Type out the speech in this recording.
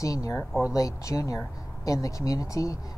Sr. or late Jr. in the community.